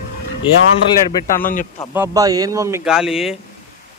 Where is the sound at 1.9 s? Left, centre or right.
Centre.